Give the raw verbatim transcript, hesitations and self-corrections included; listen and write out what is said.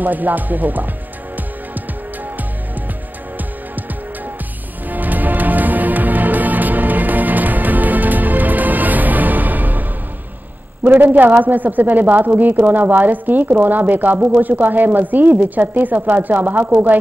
लाजमी होगा। बुलेटिन के आगाज में सबसे पहले बात होगी कोरोना वायरस की। कोरोना बेकाबू हो चुका है, मजीद छत्तीस अफराद जाँ बहक हो गए।